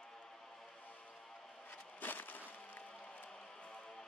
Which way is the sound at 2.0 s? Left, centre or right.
Left.